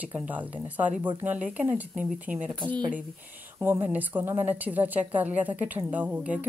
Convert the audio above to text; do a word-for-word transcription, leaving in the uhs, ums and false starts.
Chicken डाल देना। सारी बोटियाँ लेके ना जितनी भी थी मेरे पास पड़ी हुई, वो मैंने इसको ना मैंने अच्छी तरह चेक कर लिया था कि ठंडा हो गया।